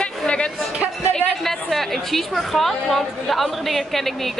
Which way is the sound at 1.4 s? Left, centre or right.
Centre.